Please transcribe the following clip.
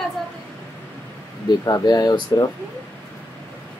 देखा अभय आया उस तरफ।